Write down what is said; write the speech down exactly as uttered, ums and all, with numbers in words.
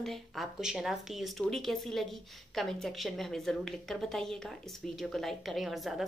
है। आपको शहनाज की ये स्टोरी कैसी लगी, कमेंट सेक्शन में हमें ज़रूर लिखकर बताइएगा। इस वीडियो को लाइक करें और ज़्यादा।